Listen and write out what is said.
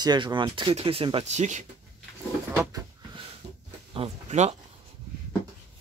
Siège vraiment très très sympathique. Hop, hop là.